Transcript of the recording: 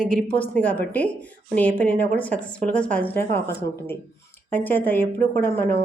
Grip వస్తుంది కాబట్టి మనం ఏ పనైనా కూడా సక్సెస్ఫుల్గా సాధించడానికి అవకాశం ఉంటుంది. అంచేత ఎప్పుడు కూడా మనం.